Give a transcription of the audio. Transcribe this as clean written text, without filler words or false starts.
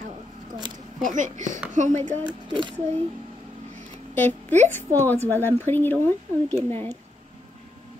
How it's going to form it. Oh my god, this way. If this falls while I'm putting it on, I'm gonna get mad.